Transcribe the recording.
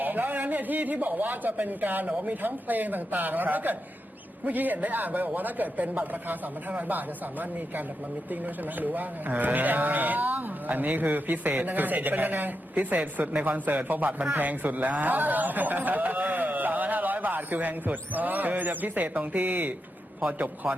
แล้วนั้นเนี่ยที่บอกว่าจะเป็นการแบบว่ามีทั้งเพลงต่างๆ แล้วถ้าเกิดเมื่อกี้เห็นได้อ่านไปบอกว่าถ้าเกิดเป็นบัตรราคา 3,500 บาทจะสามารถมีการแบบมา meeting ด้วยใช่ไหมหรือว่าไง เอออันนี้คือพิเศษ เป็นยังไง สุด เป็นยังไง พิเศษสุดในคอนเสิร์ตเพราะบัตรมันแพงสุดแล้วฮะ3,500 บาทคือแพงสุด คือจะพิเศษตรงที่พอจบคอน